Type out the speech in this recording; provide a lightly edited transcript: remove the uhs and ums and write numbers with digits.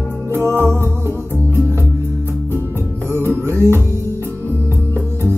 On the rain.